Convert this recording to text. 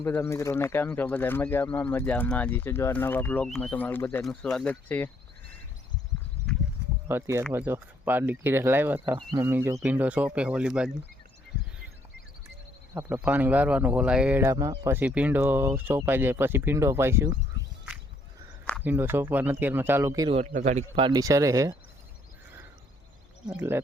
બધા મિત્રોને કેમ છો? બધા મજામાં? મજામાં જ છે. જો આ નવા બ્લોગમાં તમારું બધાનું સ્વાગત છે. અત્યારમાં જો પાડી ઘીરે લાવ્યા હતા મમ્મી, જો ભીંડો સોંપે હોલી બાજુ. આપણે પાણી વારવાનું ઓલા એડામાં, પછી ભીંડો સોંપાઈ જાય પછી ભીંડો પાઈશું. ભીંડો સોંપવાનું અત્યારમાં ચાલુ કર્યું એટલે ઘડીક પાડી સરે છે એટલે.